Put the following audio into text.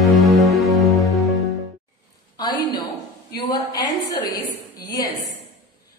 I know your answer is yes.